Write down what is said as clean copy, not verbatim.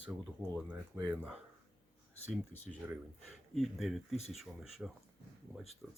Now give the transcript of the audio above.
Це от гола наклеєна 7 тисяч гривень. І 9 тисяч воно що, бачите,